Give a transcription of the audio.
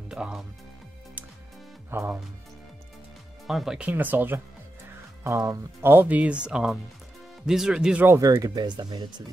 like King Nostalgia. All these are all very good bays that made it to